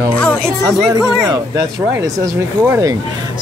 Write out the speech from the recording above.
Oh, it says I'm letting you know. That's right. It says recording.